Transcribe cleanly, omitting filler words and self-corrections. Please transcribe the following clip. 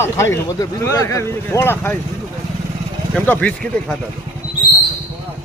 ખાઈ છે બધું, બીજું કઈ સોળા ખાય, બીજું કઈ. એમ તો બિસ્કીટે ખાતા હતા.